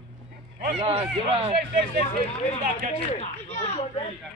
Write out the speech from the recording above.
Good eye, good eye. Stay, stay, stay, stay. Stop, catcher.